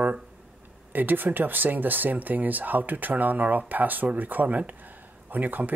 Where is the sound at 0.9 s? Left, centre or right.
Right.